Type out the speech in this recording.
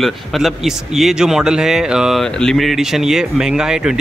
मतलब इस ये जो मॉडल है लिमिटेड एडिशन, ये महंगा है।